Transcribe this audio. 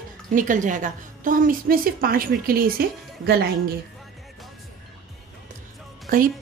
निकल जाएगा। तो हम इसमें सिर्फ 5 मिनट के लिए इसे गलाएंगे। करीब।